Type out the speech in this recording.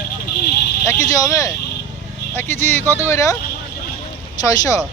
1 KG হবে? 1 KG কত করে? 600।